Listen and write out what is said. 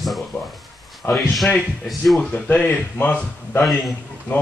Saglabāt. Arī šeit es jūtu, ka te ir maza daļiņa no.